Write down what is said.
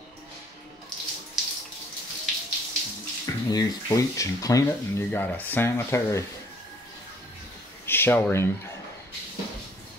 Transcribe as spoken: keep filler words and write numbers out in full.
Use bleach and clean it, and you got a sanitary shell ring.